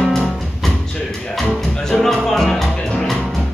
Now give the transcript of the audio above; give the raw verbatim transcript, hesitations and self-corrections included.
Two, yeah. Uh, so not five minutes, I'll get a drink.